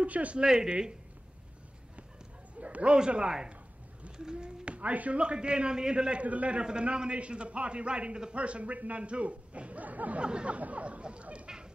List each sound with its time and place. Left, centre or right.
0.0 s speech: right
0.4 s speech: centre
2.6 s a man's voice: right
10.2 s a man's voice: right